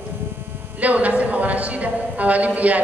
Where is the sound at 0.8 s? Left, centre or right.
Right.